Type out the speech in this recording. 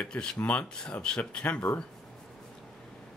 This month of September.